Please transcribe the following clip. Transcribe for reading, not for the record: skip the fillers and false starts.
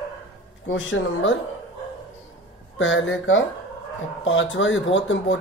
Question number पहले का पांचवा, ये बहुत इंपॉर्टेंट।